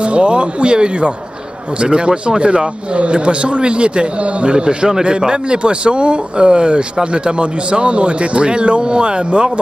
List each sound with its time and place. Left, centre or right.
0.0 s speech: right